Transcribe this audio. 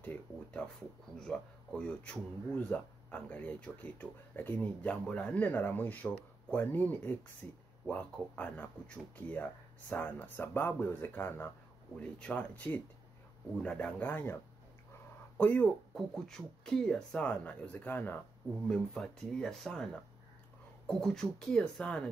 Utafukuzwa. Kwa hiyo chunguza, angalia hicho kitu. Lakini jambo la nne na la mwisho, kwa nini ex wako anakuchukia sana? Sababu yawezekana ulicheat, unadanganya. Kwa hiyo kukuchukia sana, yawezekana umemfuatilia sana. Kukuchukia sana.